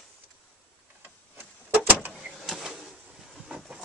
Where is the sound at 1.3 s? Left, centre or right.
Right.